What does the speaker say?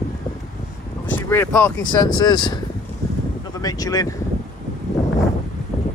Obviously rear parking sensors, another Michelin.